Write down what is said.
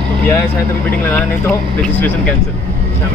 तो BIS है तभी बिडिंग लगाना, नहीं तो रजिस्ट्रेशन कैंसिल।